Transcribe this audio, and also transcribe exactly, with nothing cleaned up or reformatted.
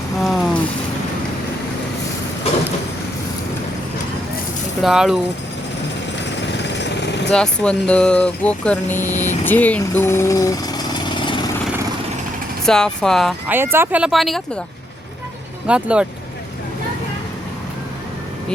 हां, इकडं आळू, जास्वंद, गोकर्णी, झेंडू, चाफा. आया, चाफ्याला पाणी घातलं का? घातलं वाटतं.